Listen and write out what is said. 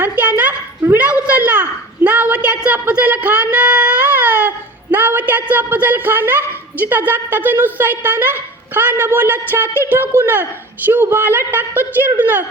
आणि त्यानं विडा उचलला. नाव त्याचं अफजल खान, नाव त्याचं अफजल खान, जिता जागता जणू सैतान. खान बोला छाती ठोकून, शिवबाला टाकतो चिरडून.